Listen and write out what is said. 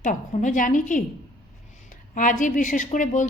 তখনও জানি কি? আজই বিশেষ করে।